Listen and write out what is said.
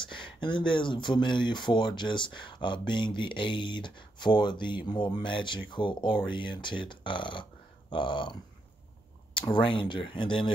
And then there's a familiar for just being the aid for the more magical oriented ranger. And then